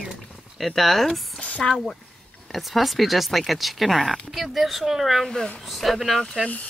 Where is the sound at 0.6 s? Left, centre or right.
Centre.